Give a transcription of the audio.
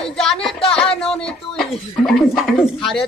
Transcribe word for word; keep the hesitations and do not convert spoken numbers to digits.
ଜାନି ତା ନନି ତୁଇ। ଆରେ।